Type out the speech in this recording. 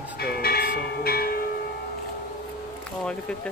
Though it's so cool. Oh, look at that.